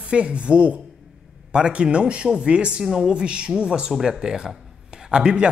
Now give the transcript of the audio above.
Fervor para que não chovesse e não houve chuva sobre a terra. A Bíblia